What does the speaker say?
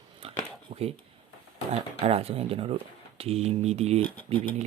Okay အဲ့ဒါဆိုရင်ကျွန်တော်တို့ဒီမီဒီလေးပြပြလေး။